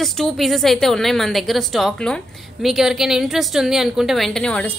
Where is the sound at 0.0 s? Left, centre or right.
Centre.